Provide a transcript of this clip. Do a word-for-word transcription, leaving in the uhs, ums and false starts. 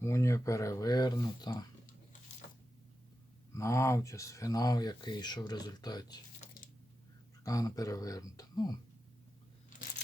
Унію перевернута. Наутіс, фінал який, що в результаті? Аркана перевернута. Ну,